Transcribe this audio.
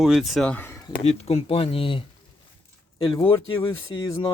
Від компанії Ельворті, ви всі знаєте.